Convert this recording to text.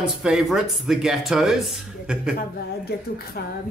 Favorites, the gâteaux. Gâteau cravate, gâteau crabe,